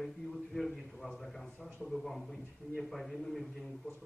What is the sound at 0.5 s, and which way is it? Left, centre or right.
Speech, centre.